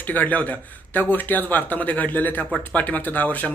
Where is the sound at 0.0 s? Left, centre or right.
Left.